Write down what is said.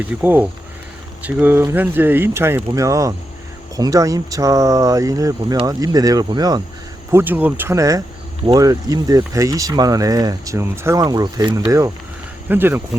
이고 지금 현재 임차인이 보면 공장 임차인을 보면 임대 내역을 보면 보증금 1000에 월 임대 120만원에 지금 사용하는 걸로 되어 있는데요. 현재는